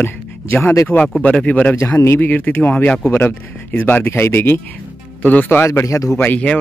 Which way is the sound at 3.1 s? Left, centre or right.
Left.